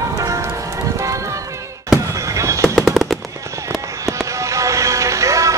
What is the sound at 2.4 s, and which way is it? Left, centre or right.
Music, right.